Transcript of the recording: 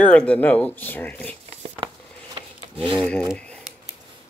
Here are the notes.